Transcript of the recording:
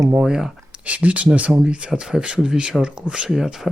Moja. Śliczne są lica Twe wśród wisiorków, szyja Twa.